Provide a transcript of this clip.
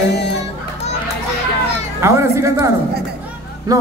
Ahora sí cantaron. No.